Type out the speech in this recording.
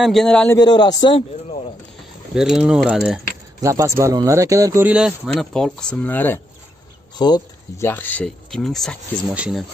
Ham generalni beraverasiz? Berilaveradi. Berilaveradi. Zapas ballonlar akalar ko'ringlar, mana pol qismlari. Xo'p, yaxshi. 2008 mashina.